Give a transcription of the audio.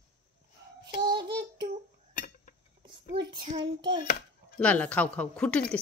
फेरि टु। ल ल, खाऊ खाऊ, खुटुल।